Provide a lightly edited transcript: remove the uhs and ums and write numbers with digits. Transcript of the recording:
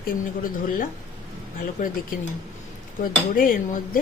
এমনি করে ধরলাম, ভালো করে দেখে নিন, করে ধরে এর মধ্যে।